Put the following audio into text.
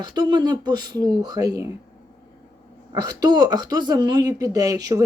А хто мене послухає? А хто за мною піде, якщо ви